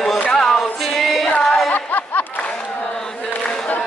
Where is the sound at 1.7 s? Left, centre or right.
Left.